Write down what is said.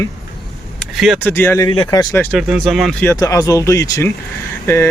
Fiyatı diğerleriyle karşılaştırdığın zaman fiyatı az olduğu için.